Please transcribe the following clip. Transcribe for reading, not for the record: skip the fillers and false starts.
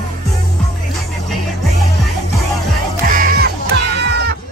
(no speech)